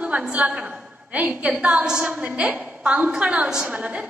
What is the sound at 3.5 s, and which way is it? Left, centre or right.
Speech, centre.